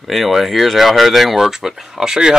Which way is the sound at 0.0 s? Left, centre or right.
Centre.